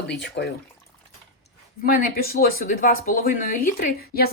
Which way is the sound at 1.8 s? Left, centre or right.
Left.